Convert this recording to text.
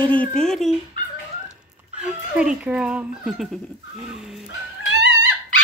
Bitty bitty. Hi, pretty girl.